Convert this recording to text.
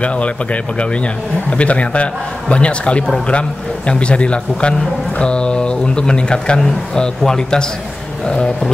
Oleh pegawai-pegawainya. Tapi ternyata banyak sekali program yang bisa dilakukan untuk meningkatkan kualitas.